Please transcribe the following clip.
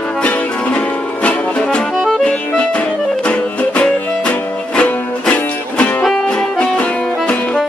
(no speech)